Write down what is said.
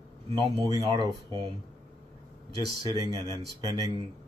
Not moving out of home, just sitting and then spending